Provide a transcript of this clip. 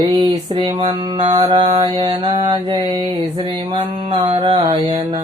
Jai Srimannarayana, Jai Srimannarayana.